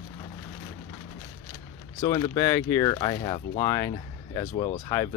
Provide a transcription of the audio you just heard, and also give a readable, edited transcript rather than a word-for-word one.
So in the bag here, I have line as well as high